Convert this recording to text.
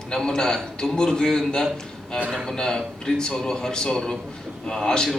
ನಮ್ಮನ್ನ ತುಂಬ ಹೃದಯದಿಂದ ನಮ್ಮನ್ನ ಪ್ರೀತಿಸೋರು, ಹರ್ಸೋರು, ಆಶೀರ್ವಾದ.